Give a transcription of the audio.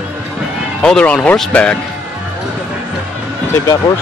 Oh, they're on horseback. They've got horse.